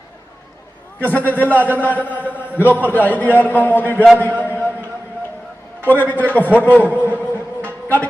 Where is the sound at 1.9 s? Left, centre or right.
Left.